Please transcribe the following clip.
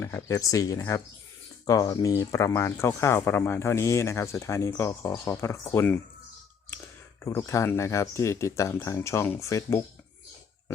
นะครับ FC นะครับ ก็มีประมาณคร่าวๆประมาณเท่านี้นะครับ สุดท้ายนี้ก็ขอขอบพระคุณ ทุกๆท่านนะครับ ที่ติดตามทางช่อง Facebook.